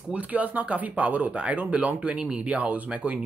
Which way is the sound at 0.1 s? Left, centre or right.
Right.